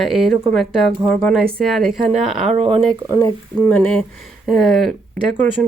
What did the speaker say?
এরকম একটা ঘর বানাইছে। আর এখানে আরো অনেক অনেক মানে ডেকোরেশন।